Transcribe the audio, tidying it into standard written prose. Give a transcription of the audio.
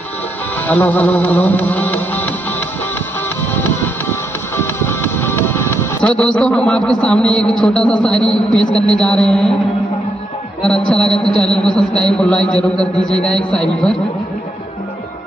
Hello hello hello. तो दोस्तों हम आपके सामने एक छोटा सा शायरी पेश करने जा रहे हैं। अगर अच्छा लगा तो चैनल को सब्सक्राइब और लाइक जरूर कर दीजिएगा एक शायरी पर।